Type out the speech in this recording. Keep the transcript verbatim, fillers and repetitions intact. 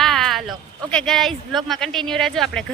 હાલો, okay guys, બ્લોગમાં continue રહેજો આપણે.